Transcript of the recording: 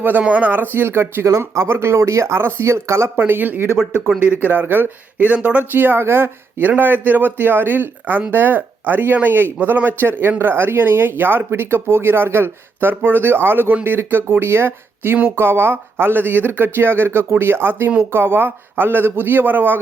விதமான அரசியல் கட்சிகளும் அவர்களுடைய அரசியல் களப்பணியில் ஈடுபட்டு கொண்டிருக்கிறார்கள். இதன் தொடர்ச்சியாக 2026இல் அந்த அரியணையை, முதலமைச்சர் என்ற அரியணையை யார் பிடிக்கப் போகிறார்கள்? தற்பொழுது ஆளுகொண்டிருக்கக்கூடிய திமுகவா அல்லது எதிர்க்கட்சியாக இருக்கக்கூடிய அதிமுகவா அல்லது புதிய வரவாக